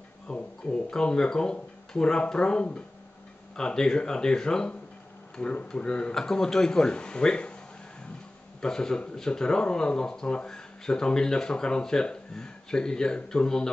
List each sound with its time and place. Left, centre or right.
0.3 s speech: centre
8.5 s speech: centre